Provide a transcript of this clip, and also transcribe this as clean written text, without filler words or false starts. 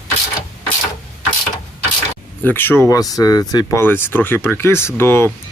Якщо у вас цей палець трохи прикис до